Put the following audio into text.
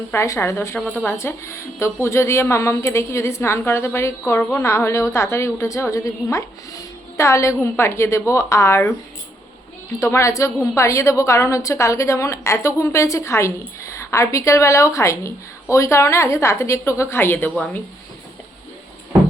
প্রায় 10:30টার মতো বাজে। তো পুজো দিয়ে মাম্মামকে দেখি যদি স্নান করাতে পারি করবো, না হলে ও তাড়াতাড়ি উঠেছে, ও যদি ঘুমায় তাহলে ঘুম পাড়িয়ে দেবো। আর তোমার আজকে ঘুম পাড়িয়ে দেবো, কারণ হচ্ছে কালকে যেমন এত ঘুম পেয়েছে খাইনি, আর বিকেলবেলাও খাইনি, ওই কারণে আজকে তাড়াতাড়ি একটু ওকে খাইয়ে দেবো আমি।